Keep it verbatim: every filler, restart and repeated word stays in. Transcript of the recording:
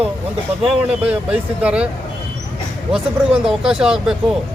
ಒಂದು ಬದಲಾವಣೆ ಬಯ ಬಯಸಿದ್ದಾರೆ. ಹೊಸಬ್ರಿಗೆ ಒಂದು ಅವಕಾಶ ಆಗಬೇಕು.